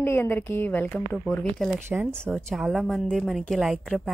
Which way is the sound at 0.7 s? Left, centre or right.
Left.